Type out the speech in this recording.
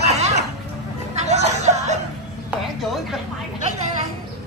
Mẹ chửi. Lấy đây đây.